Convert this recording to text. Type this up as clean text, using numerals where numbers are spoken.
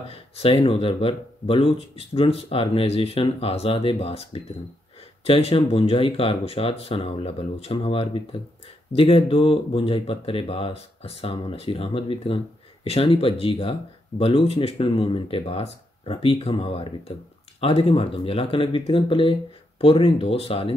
سئے نودربر بلوچ اسٹوڈنٹس آرگنائزیشن آزاد ءِ باسک بیتگ انت۔ چہ ایشاں بنجاہی کارگشاد ثناء اللہ بلوچ ہم ہوار بیتگ۔ دگہ دو بنجاہی پتر ءِ باسک حسام ءُ نصیر احمد بیتگ انت۔ اشانی پجیگ ءَ بلوچ نیشنل موومنٹ ءِ باسک رفیق ہم ہوار بیتگ۔ آ دگہ مردم یلہ کنگ بیتگ انت، بلے پریں 2 سال انت۔